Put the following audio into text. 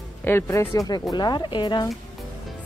El precio regular era